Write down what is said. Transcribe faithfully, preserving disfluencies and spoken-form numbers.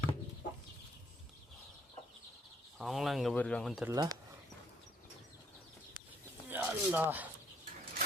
அவங்களாம் எங்கே போயிருக்காங்கன்னு தெரில. அல்லா.